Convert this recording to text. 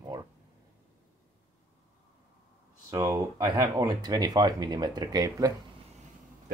More. So I have only 25 mm cable.